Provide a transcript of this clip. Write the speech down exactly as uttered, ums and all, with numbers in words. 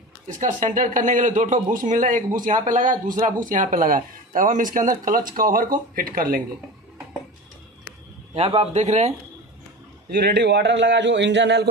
इसका सेंटर करने के लिए दो ठो बुश मिल रहा है, एक बुश यहाँ पे लगा है, दूसरा बुश यहाँ पे लगा है। तब हम इसके अंदर क्लच कवर को फिट कर लेंगे। यहाँ पे आप देख रहे हैं जो रेडी वाटर लगा, जो इंजन ऑयल को।